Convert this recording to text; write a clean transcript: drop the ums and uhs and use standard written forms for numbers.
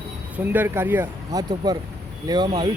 સુંદર કાર્ય હાથ ઉપર લેવામાં આવ્યું.